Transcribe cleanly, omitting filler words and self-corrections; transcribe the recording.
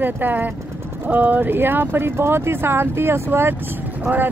रहता है। और यहाँ पर ही बहुत ही शांति और स्वच्छ और।